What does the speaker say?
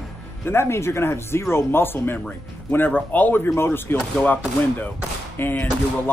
Then that means you're going to have zero muscle memory whenever all of your motor skills go out the window and you're relying.